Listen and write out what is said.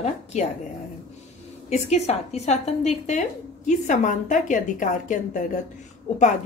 किया गया है। इसके साथ ही साथ हम देखते हैं कि समानता के अधिकार के अंतर्गत उपाधि।